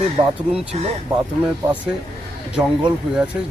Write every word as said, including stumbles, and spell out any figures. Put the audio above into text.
Bathroom ছিল, বাথরুমের পাশে জঙ্গল হয়ে আছে।